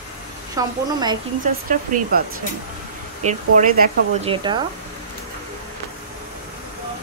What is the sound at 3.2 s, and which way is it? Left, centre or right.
Speech, right.